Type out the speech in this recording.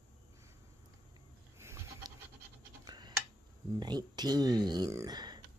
19.